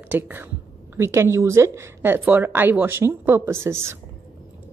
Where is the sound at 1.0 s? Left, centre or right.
Right.